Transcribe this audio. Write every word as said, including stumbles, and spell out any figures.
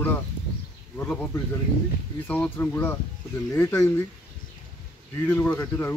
కూడా గొర్రెల పంపిణీ జరిగింది. ఈ సంవత్సరం కూడా కొద్దిగా లేట్ అయింది. డీడీలు కూడా కట్టిన.